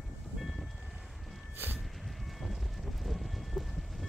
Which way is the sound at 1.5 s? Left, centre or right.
Right.